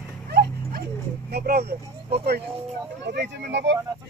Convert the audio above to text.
Naprawdę, spokojnie. Odejdziemy na bok.